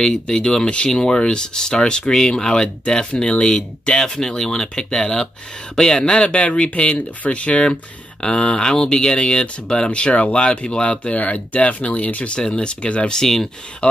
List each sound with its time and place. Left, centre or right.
0.1 s speech: centre; by 12.4 s left
12.4 s speech: left